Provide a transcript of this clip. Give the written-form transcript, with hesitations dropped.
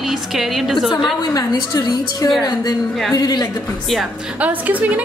Scary and deserted. But somehow we managed to reach here, and then we really like the place. Yeah. Excuse me, can I